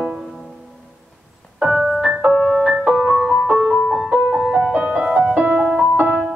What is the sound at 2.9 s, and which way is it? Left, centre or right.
Music, right.